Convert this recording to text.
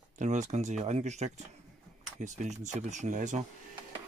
Dann wird das Ganze hier angesteckt. Hier ist wenigstens hier ein bisschen leiser.